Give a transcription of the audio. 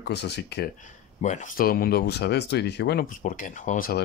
Así que, bueno, pues todo el mundo abusa de esto y dije, bueno, pues ¿por qué no? Vamos a dar.